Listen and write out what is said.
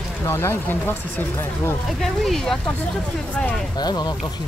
Non, là, ils viennent voir si c'est vrai. Oh. Eh ben oui, attends, bien sûr que c'est vrai. Ah non, non, dans.